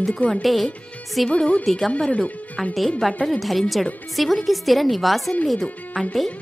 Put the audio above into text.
ఎందుకు అంటే శివుడు దిగంబరుడు, అంటే బట్టలు ధరించడు. శివునికి స్థిర నివాసం లేదు, అంటే